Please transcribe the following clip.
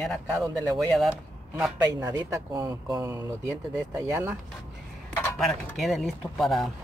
Acá donde le voy a dar una peinadita con los dientes de esta llana para que quede listo para